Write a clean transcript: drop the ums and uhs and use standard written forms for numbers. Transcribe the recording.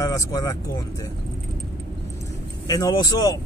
La squadra a Conte. E non lo so.